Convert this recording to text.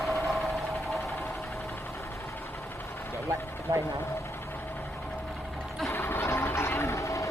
เดี๋ยวไล่น้ำ